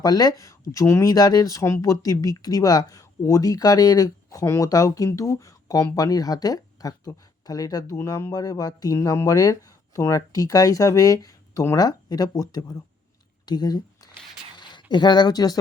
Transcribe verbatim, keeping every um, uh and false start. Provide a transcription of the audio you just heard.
পারলে জমিদারের সম্পত্তি বিক্রি বা অধিকারের ক্ষমতাও কিন্তু কোম্পানির হাতে থাকতো। তাহলে এটা দু নম্বরে বা তিন নম্বরের তোমরা টিকা হিসাবে তোমরা এটা পড়তে পারো, ঠিক আছে। এখানে দেখো চিরস্থায়ী।